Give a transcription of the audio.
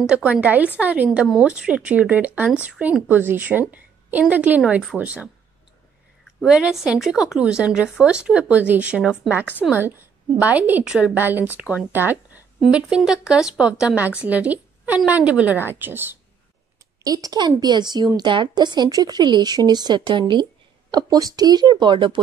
The condyles are in the most retruded unstrained position in the glenoid fossa, whereas centric occlusion refers to a position of maximal bilateral balanced contact between the cusp of the maxillary and mandibular arches. It can be assumed that the centric relation is certainly a posterior border